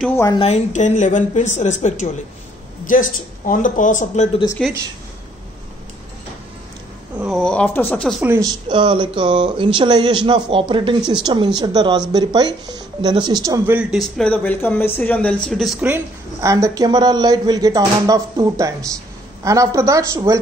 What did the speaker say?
2 and 9, 10, 11 pins respectively. Just on the power supply to this kit. After successful initialization of operating system inside the Raspberry Pi, then the system will display the welcome message on the LCD screen and the camera light will get on and off 2 times. And after that,